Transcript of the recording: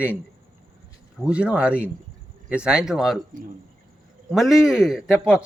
అయింది, భోజనం 6 అయింది, సాయంత్రం 6. మళ్ళీ తెప్పోత్సవం.